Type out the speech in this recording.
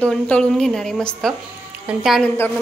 दोन तळून घेणार आहे मस्त. आणि त्यानंतर.